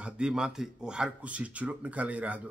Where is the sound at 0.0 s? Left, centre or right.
Centre.